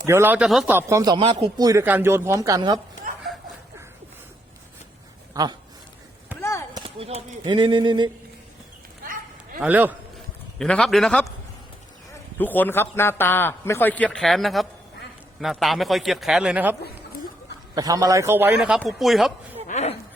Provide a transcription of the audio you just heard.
เดี๋ยวเราจะทดสอบความสามารถครูปุ้ยโดยการโยนพร้อมกันครับ เอา นี่นี่นี่นี่นี่ เอาเร็ว เดี๋ยวนะครับ เดี๋ยวนะครับ ทุกคนครับหน้าตาไม่ค่อยเครียดแค้นนะครับ หน้าตาไม่ค่อยเครียดแค้นเลยนะครับ ไปทำอะไรเขาไว้นะครับครูปุ้ยครับ